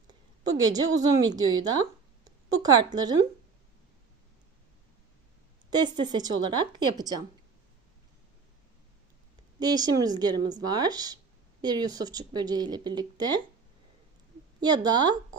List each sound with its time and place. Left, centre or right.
0.1 s a sound: centre
1.2 s speech: centre
5.7 s speech: centre
9.6 s speech: centre
14.8 s speech: centre